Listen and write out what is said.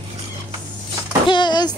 Here is